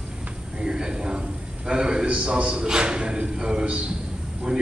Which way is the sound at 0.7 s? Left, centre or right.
Centre.